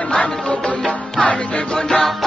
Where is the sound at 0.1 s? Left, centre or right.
Left.